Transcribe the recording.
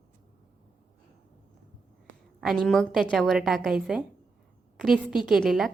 आणि मग त्याच्यावर टाकायचं आहे क्रिस्पी केलेला.